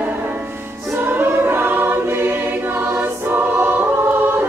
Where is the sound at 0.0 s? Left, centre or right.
Right.